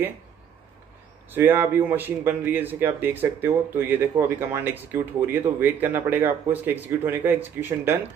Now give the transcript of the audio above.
सो यहाँ अभी वो मशीन बन रही है जैसे कि आप देख सकते हो। तो ये देखो अभी कमांड एग्जीक्यूट हो रही है, तो वेट करना पड़ेगा आपको इसके एग्जीक्यूट होने का। Execution done.